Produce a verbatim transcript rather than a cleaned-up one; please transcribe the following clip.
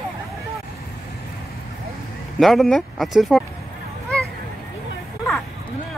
ഇതാ അച്ഛൻ.